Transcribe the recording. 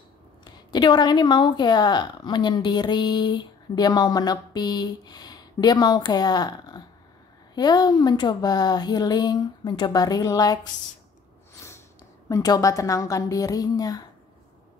Jadi orang ini mau kayak menyendiri, dia mau menepi, dia mau kayak ya mencoba healing, mencoba relax, mencoba tenangkan dirinya.